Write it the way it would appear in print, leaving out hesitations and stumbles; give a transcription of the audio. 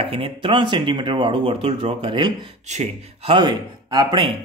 રાખીને 3 સેન્ટીમીટર વાળું વર્તુળ ડ્રો કરેલ છે. હવે આપણે